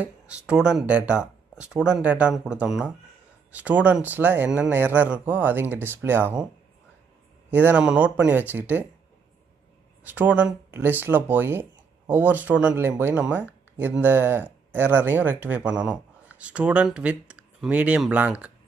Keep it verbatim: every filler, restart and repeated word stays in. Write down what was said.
Student data. Student டேட்டான்னு கொடுத்தோம்னா ஸ்டூடெண்ட்ஸில் என்னென்ன error இருக்கோ அது இங்கே டிஸ்பிளே ஆகும். இதை நம்ம நோட் பண்ணி வச்சுக்கிட்டு ஸ்டூடெண்ட் லிஸ்ட்டில் போய் ஒவ்வொரு ஸ்டூடெண்ட்லேயும் போய் நம்ம இந்த எரரையும் ரெக்டிஃபை பண்ணணும். Student with medium blank.